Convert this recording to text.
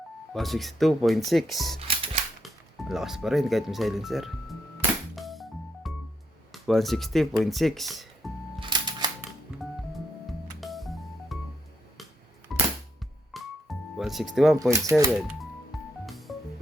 162.6. Malakas pa rin kahit may silencer. 160.6. 161.7.